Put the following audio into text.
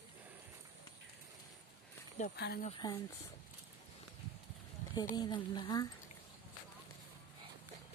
இதை பாருங்கள் ஃப்ரெண்ட்ஸ், தெரியுதுங்களா?